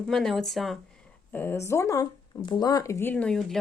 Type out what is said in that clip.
В мене оця зона була вільною для